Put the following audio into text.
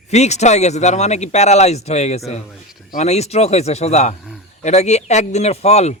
Fixed হয়ে গেছে, তার মানে কি প্যারালাইজড হয়ে গেছে, মানে স্ট্রোক হয়েছে সোজা। এটা কি একদিনের ফল?